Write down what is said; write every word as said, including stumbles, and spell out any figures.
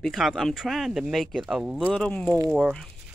because I'm trying to make it a little more.